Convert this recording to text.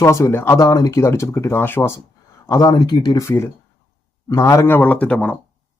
ആശ്വാസമില്ലേ, അതാണ് എനിക്ക് ഇത് അടിച്ചപ്പോൾ കിട്ടിയൊരു ആശ്വാസം. അതാണ് എനിക്ക് കിട്ടിയൊരു ഫീല്. നാരങ്ങ വെള്ളത്തിന്റെ മണം.